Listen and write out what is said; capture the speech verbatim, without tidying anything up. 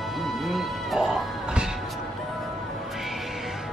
Mm-hmm.